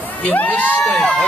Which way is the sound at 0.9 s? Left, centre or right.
Centre.